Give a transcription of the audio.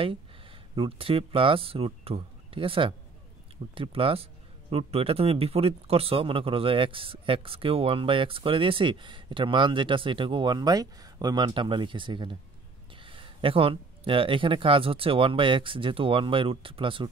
Root three plus root two, ঠিক আছে? Root three plus root two, এটা তুমি বিপরীত করছো। মনে করো যে এক্সকেও one by x করে দিয়েছি, এটার মান যেটা আছে এটাকেও ওয়ান বাই ওই মানটা আমরা লিখেছি এখানে। এখন এখানে কাজ হচ্ছে one by x, যেহেতু one by root three plus root।